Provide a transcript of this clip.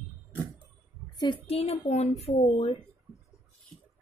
15 upon 4.